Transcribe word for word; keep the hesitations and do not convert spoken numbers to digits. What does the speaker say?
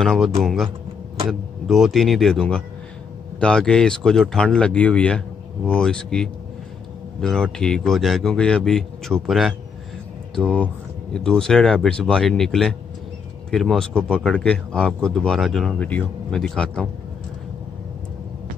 ना वो दूंगा या दो तीन ही दे दूंगा, ताकि इसको जो ठंड लगी हुई है वो इसकी जो है ठीक हो जाए, क्योंकि ये अभी छुप रहा है। तो ये दूसरे रैबिट्स बाहर निकले, फिर मैं उसको पकड़ के आपको दोबारा जो ना वीडियो में दिखाता हूँ।